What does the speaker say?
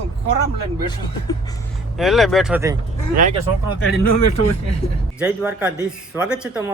ખોરામ લઈને બેઠો. એટલે બેઠો થઈ જ્યાં કે છોકરો તેડી ન બેઠો હોય. જય દ્વારકાધીશ, સ્વાગત છે તમારું.